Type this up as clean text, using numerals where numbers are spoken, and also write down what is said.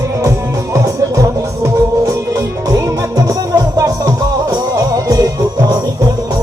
آکھ جانی کوئی۔ نی میں چندن دا ٹمبا، جے توں پانی۔